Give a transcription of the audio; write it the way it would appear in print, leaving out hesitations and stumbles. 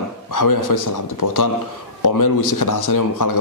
Waxaa weeyaan Faysal Cabdi Bootaan oo meel weyse ka dhaxsanaya muuqaalka.